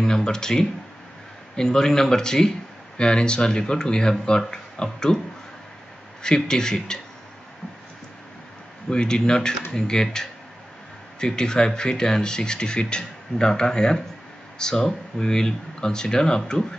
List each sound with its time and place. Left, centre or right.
0.0 s speech: centre
6.2 s speech: centre
8.9 s speech: centre